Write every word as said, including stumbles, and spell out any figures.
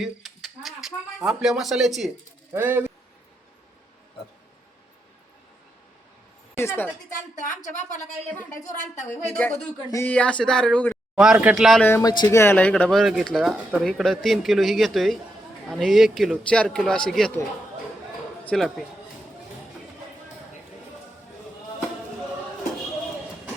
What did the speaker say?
आपल्या मसाल्याची ए, वीस तास. चालतं ते चालतं. आमच्या बापाला काय लय भांडाय जोर आणता होय. होय, दोघं दुईकडं. ही असे दार उघड. मार्केटला आलोय मच्छी घ्यायला. इकडं बघितलं का, तर इकडं तीन किलो ही घेतोय आणि एक किलो, चार किलो असे घेतोय चिलापी.